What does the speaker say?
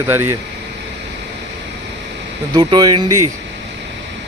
দাঁড়িয়ে দুটো এন্ডি।